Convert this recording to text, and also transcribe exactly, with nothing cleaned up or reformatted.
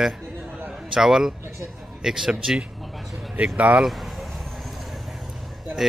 चावल, एक सब्जी, एक दाल।